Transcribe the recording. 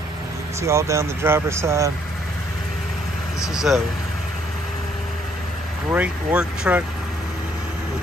You can see all down the driver's side. This is a great work truck with